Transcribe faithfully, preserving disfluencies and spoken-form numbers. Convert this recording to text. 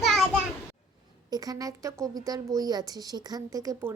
এখানে একটা কবিতার বই আছে, সেখান থেকে।